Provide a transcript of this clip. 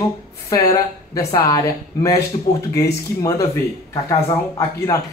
Fera dessa área, mestre do português que manda ver. Cacazão aqui na